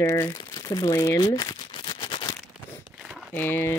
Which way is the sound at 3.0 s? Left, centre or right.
Centre.